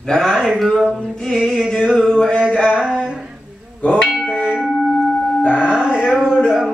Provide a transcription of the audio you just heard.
Đại vương thi dư huệ giải cung kính ta hiểu.